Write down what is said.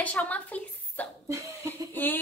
Deixar uma aflição. E